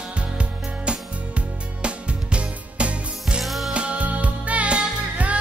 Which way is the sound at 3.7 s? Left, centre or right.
Right.